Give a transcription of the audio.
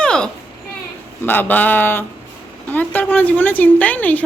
বাবা, আমার তো আর কোনো জীবনে চিন্তাই নেই।